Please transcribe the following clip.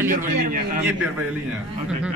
Не первая линия.